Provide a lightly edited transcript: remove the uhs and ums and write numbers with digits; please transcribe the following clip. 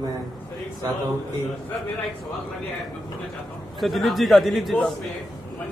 मैं चाहता हूँ कि सर, मेरा एक सवाल रह गया है, मैं पूछना चाहता हूँ। सर, दिलीप जी का। में।